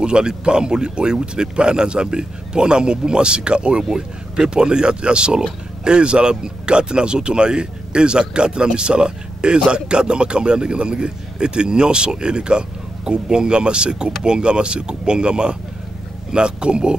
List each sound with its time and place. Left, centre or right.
0.0 s speech: right
3.9 s a man's voice: right